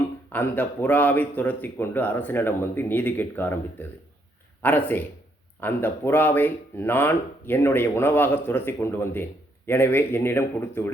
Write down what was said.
அந்த புறாவை துரத்தி கொண்டு அரசனிடம் வந்து நீதி கேட்க ஆரம்பித்தது. அரசே, அந்த புறாவை நான் என்னுடைய உணவாக துரத்தி கொண்டு வந்தேன். எனவே என்னிடம் கொடுத்துவிடு.